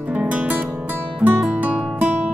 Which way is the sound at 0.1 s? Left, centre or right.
Right.